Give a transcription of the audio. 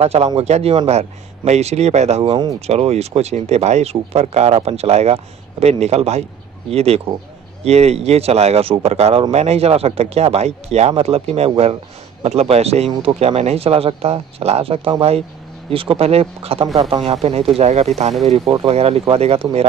चलाऊंगा क्या जीवन भर? मैं इसीलिए पैदा हुआ हूँ। चलो इसको छीनते भाई, सुपर कार अपन चलाएगा। अबे निकल भाई, ये देखो ये चलाएगा सुपर कार और मैं नहीं चला सकता क्या भाई? क्या मतलब कि मैं उधर मतलब ऐसे ही हूँ तो क्या मैं नहीं चला सकता? चला सकता हूँ भाई। इसको पहले ख़त्म करता हूँ यहाँ पे, नहीं तो जाएगा फिर थाने में रिपोर्ट वगैरह लिखवा देगा तो मेरा।